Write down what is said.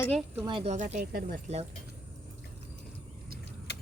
तुम्हाला दोघात एकच बसलं.